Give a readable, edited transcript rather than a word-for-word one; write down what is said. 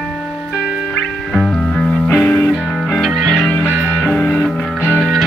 (no speech)